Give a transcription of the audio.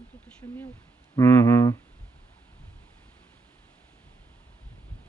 Тут еще мелко. Угу.